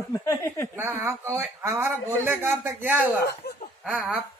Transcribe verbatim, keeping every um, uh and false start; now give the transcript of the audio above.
नहीं। ना आपको हमारा बोलने का अर्थ क्या हुआ? हाँ, आप।